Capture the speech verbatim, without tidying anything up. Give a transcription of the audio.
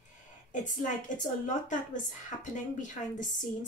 It's like it's a lot that was happening behind the scenes.